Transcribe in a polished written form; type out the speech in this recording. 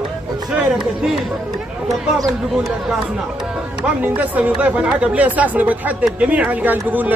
خيره كثير وكذاب اللي بيقول لك قاسنا، ما من اندس من ضيف العقب ليه ساسنا، بتحدى الجميع اللي قال بيقول لك.